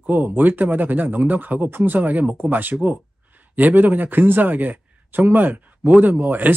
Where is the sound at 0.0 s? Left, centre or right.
Right.